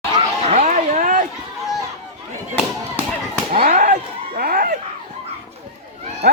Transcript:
Ay, ay! Ay! Ay!